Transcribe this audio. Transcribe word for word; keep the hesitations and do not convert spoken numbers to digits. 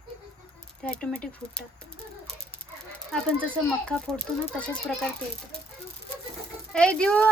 ते ॲटोमॅटिक फुटतात. आपण जसं मक्का फोडतो ना, तशाच प्रकारे ते येतं. ए देऊ.